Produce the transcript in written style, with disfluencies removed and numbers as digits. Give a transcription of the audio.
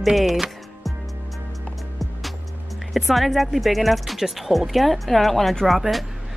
Bathe. It's not exactly big enough to just hold yet, and I don't want to drop it.